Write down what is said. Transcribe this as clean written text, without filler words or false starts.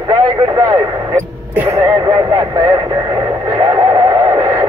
Day, good day. Give the hand right back, man.